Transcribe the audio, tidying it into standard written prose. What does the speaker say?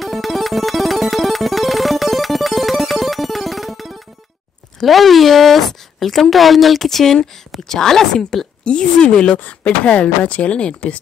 Hello viewers, welcome to all in all kitchen. మీకు చాలా simple easy వేలో bread halwa చేయాలో నేర్పిస్తాను.